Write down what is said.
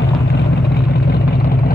(no speech)